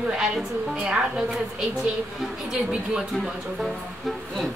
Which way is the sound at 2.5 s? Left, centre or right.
Centre.